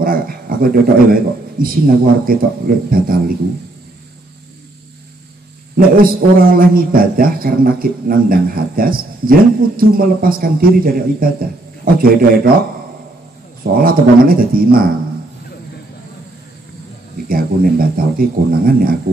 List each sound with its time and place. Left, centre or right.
0.0 s a man's voice: right
5.8 s a man's voice: right
13.7 s a man's voice: right
17.3 s a man's voice: right